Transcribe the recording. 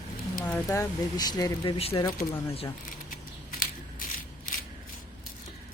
Bunları da bebişlere kullanacağım.